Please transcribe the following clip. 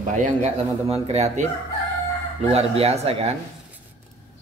Bayang nggak teman-teman kreatif? Luar biasa kan?